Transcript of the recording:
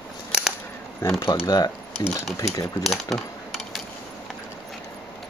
Then plug that into the Picoprojector.